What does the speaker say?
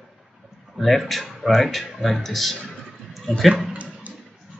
Left, right, like this. Okay.